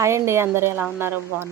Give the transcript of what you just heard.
Hi అండి, అందరూ ఎలా ఉన్నారు? బాగున్నారు.